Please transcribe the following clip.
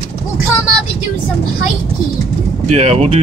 We'll come up and do some hiking. Yeah, we'll do